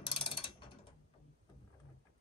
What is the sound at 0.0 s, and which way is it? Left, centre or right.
Ratchet, centre.